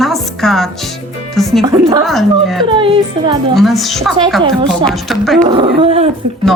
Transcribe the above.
Klaskać. To jest niekulturalnie. Która jest rado. Ona jest szwabka Czekaj, typowa, jeszcze beknie. No.